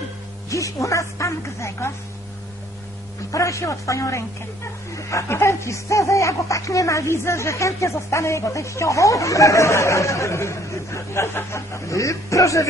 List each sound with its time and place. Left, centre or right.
0.5 s speech: left
3.3 s speech: left